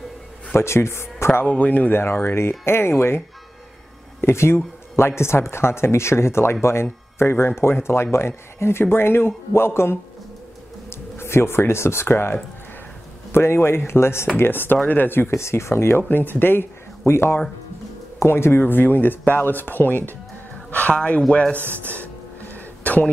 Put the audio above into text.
But you probably knew that already. Anyway, if you like this type of content, be sure to hit the like button. Very, very important, hit the like button. And if you're brand new, welcome. Feel free to subscribe. But anyway, let's get started. As you can see from the opening, today we are going to be reviewing this Ballast Point High West.